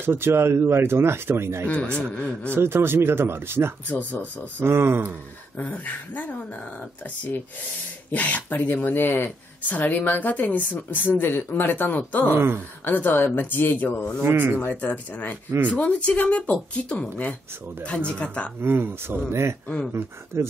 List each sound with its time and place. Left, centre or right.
0.0 s speech: right
2.1 s speech: left
2.5 s speech: right
3.9 s speech: left
4.6 s speech: right
5.6 s speech: left
8.1 s speech: left
12.3 s speech: right
12.8 s speech: left
14.3 s speech: right
14.6 s speech: left
17.8 s speech: centre
18.6 s speech: right